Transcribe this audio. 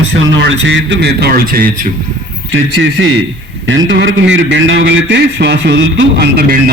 సమస్య ఉన్న వాళ్ళు చేయొద్దు, మిగతా వాళ్ళు చేయొచ్చు. స్ట్రెచ్ చేసి ఎంతవరకు మీరు బెండ్ అవ్వగలిగితే శ్వాస వదులుతూ అంత బెండ్.